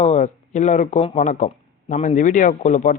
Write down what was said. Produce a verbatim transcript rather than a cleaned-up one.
எல்லாருக்கும் வணக்கம். நம்ம இந்த வீடியோக்குள்ளே.